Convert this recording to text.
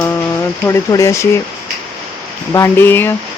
थोडी थोडी अशी भांडी.